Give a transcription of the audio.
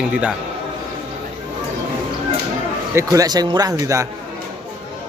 Ndi ta? Golek sing murah ndi ta?